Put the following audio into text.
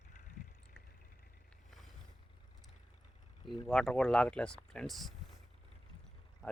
ఈ వాటర్ కూడా లాగట్లేదు ఫ్రెండ్స్.